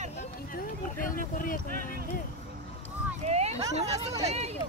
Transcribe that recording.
Y todo porque él no corría con la bandera.